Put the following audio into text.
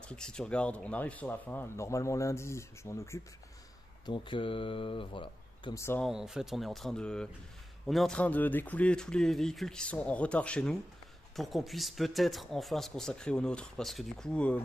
Patrick, si tu regardes, on arrive sur la fin. Normalement lundi, je m'en occupe. Donc voilà. Comme ça, en fait, on est en train de d'écouler tous les véhicules qui sont en retard chez nous pour qu'on puisse peut-être enfin se consacrer aux nôtres. Parce que du coup,